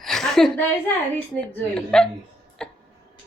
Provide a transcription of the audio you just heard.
આ દઈ જા, રીસ નથી જોઈ.